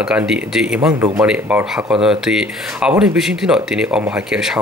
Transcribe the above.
Gandhi je imang nukmani Bharat hakotorno twi aboni bisingtwino tini omo hai khe.